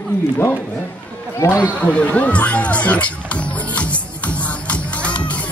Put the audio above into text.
Bring the action.